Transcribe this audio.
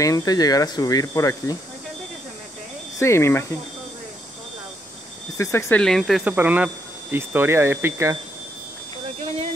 Gente llegar a subir por aquí. Hay gente que se mete, ¿eh? Sí, me imagino. Fotos de todos lados. Esto está excelente, esto para una historia épica. Por aquí venían.